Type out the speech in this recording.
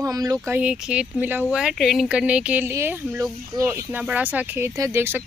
हम लोग का ये खेत मिला हुआ है ट्रेनिंग करने के लिए। हम लोग को इतना बड़ा सा खेत है, देख सकते।